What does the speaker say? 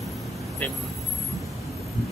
เต็ม